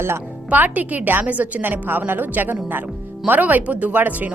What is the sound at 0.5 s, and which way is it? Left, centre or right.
A woman's voice, right.